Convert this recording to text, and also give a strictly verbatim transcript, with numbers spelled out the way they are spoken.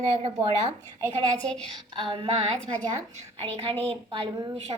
একটা বড়া, আর এখানে আছে মাছ ভাজা, আর এখানে পালং শাক।